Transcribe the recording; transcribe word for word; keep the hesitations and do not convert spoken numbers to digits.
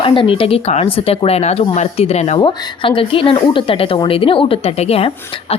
And ನೀಟಾಗಿ ಕಾಣಿಸುತ್ತೆ ಕೂಡ ಏನಾದರೂ ಮರ್ತಿದ್ರೆ ನಾವು. ಹಾಗಾಗಿ ನಾನು ಊಟದ ತಟ್ಟೆ ತೊಗೊಂಡಿದ್ದೀನಿ. ಊಟದ ತಟ್ಟೆಗೆ.